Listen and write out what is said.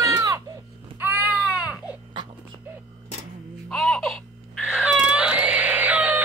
Ouch.